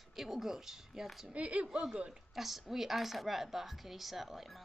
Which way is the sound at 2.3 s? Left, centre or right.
Centre.